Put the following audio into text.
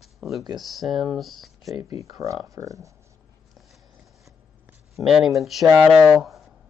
Lucas Sims, J.P. Crawford. Manny Machado.